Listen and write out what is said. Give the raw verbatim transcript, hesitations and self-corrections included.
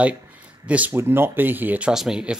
This would not be here, trust me. If